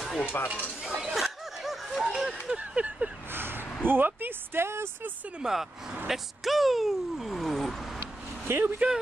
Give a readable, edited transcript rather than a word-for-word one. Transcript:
Or bad. Ooh, up these stairs to the cinema. Let's go! Here we go.